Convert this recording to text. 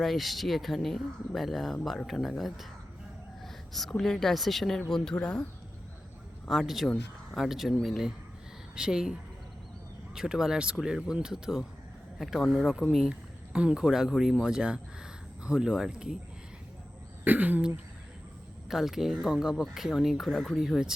আমরা এসছি এখানে বেলা 12টা নাগাদ। স্কুলের ডায়োসিশনের বন্ধুরা আটজন মিলে, সেই ছোটোবেলার স্কুলের বন্ধু তো একটা অন্যরকমই ঘোরাঘুরি মজা হলো আর কি। কালকে গঙ্গাবক্ষে অনেক ঘোরাঘুরি হয়েছে।